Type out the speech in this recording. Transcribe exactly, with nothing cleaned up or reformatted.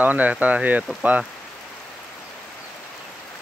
Dónde está así de topada.